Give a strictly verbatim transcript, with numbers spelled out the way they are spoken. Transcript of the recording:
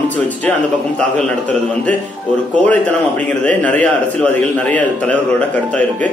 அமைச்சு வச்சுட்டு அந்த பக்கம் தாக்குதல் நடத்துறது வந்து ஒரு கோழைத்தனம் அப்படிங்கறதே நிறைய அரசியல்வாதிகள், நிறைய தலைவர்களோட கருத்தா இருக்கு.